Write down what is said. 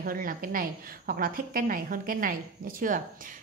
Hơn là cái này, hoặc là thích cái này hơn cái này, nhớ chưa?